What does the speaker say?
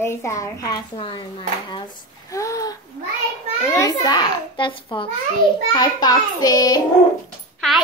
Our house not in my house. Who's that? That's Foxy. Hi, Foxy. Hi.